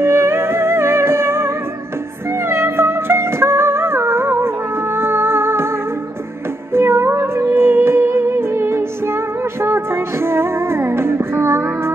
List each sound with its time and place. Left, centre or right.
0.0 s music: right
6.7 s music: right